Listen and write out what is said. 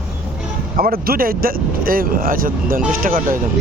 আমার দুইটাই। আচ্ছা দেন, 20 টাকাটাই দেন।